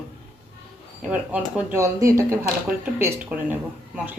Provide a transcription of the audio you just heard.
এবার অল্প জল দিয়ে এটাকে ভালো করে একটু পেস্ট করে নেব মশলা।